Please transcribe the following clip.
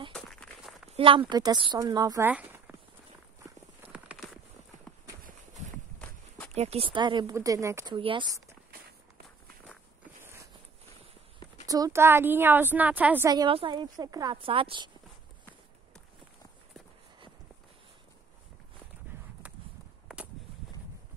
Lampy też są nowe. Jaki stary budynek tu jest. Tu ta linia oznacza, że nie można jej przekraczać.